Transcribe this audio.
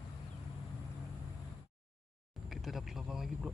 Kita dapat lubang lagi, bro.